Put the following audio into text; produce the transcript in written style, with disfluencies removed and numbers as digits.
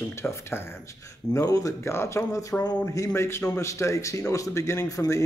Some tough times. Know that God's on the throne. He makes no mistakes. He knows the beginning from the